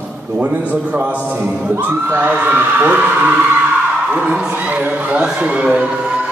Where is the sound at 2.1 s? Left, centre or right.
Right.